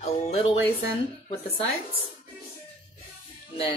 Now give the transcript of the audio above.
A little ways in with the sides, and then